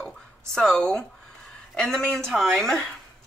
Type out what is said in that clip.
So, in the meantime,